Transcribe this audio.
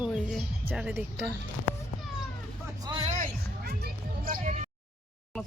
ওই যে চারিদিকটা।